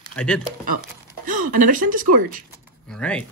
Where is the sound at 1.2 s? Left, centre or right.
Right.